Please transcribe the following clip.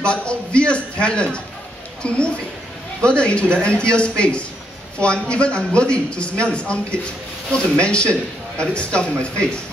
But obvious talent to move further into the emptier space, for I'm even unworthy to smell his armpit, not to mention have it stuffed in my face.